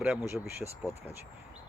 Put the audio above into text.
Dobremu, żeby się spotkać.